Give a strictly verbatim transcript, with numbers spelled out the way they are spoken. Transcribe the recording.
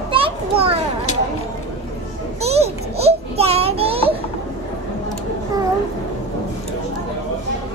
Big one. Eat, eat, Daddy. Um.